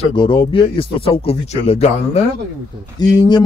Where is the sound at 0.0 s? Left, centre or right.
Centre.